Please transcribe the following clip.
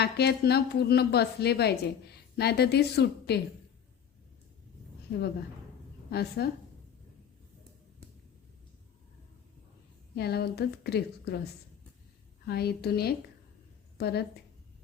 टाके आहेत ना पूर्ण बसले पाहिजे, नाहीतर ती सुटते. हे बघा, असं याला बोलतात क्रिस क्रॉस. हा इथून एक, परत.